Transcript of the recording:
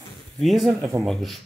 Wir sind einfach mal gespannt.